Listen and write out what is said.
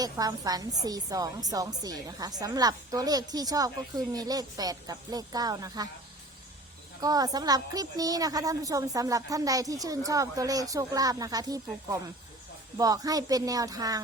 ขความฝัน 4224 นะคะสำหรับตัวเลขที่ชอบก็คือมีเลข 8 กับเลข 9 นะคะ ก็สำหรับคลิปนี้นะคะท่านผู้ชมสำหรับท่านใดที่ชื่นชอบตัวเลขโชคลาภนะคะ ที่ปู่กลม บอกให้เป็นแนวทาง